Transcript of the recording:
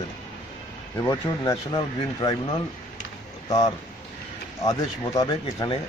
এবছর national green tribunal তার আদেশ মোতাবেক এখানে।